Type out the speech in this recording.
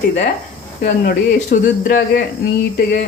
ಇದೆ. ಇವಾಗ ನೋಡಿ ಎಷ್ಟು ಉದುದ್ರಾಗೆ ನೀಟಿಗೆ.